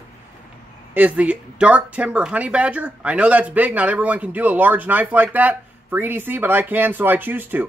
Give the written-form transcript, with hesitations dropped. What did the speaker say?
Is the Dark Timber Honeybadger. I know that's big. Not everyone can do a large knife like that for EDC, but I can, so I choose to.